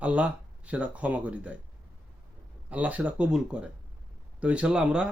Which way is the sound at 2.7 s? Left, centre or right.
Centre.